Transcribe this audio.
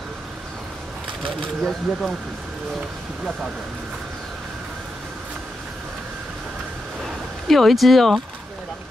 又有一只哦。